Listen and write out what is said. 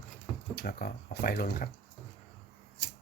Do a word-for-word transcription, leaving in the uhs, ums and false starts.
แล้วก็เอาไฟลนครับ